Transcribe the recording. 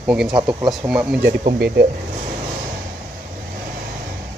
Mungkin satu kelas cuma menjadi pembeda.